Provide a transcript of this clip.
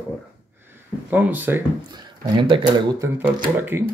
Entonces, hay gente que le gusta entrar por aquí.